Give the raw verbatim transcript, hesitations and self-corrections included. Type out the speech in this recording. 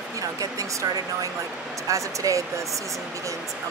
You know, get things started knowing, like, as of today, the season begins.